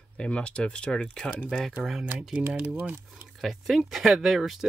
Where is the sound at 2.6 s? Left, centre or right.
Right.